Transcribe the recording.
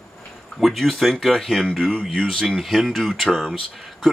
Would you think a Hindu using Hindu terms could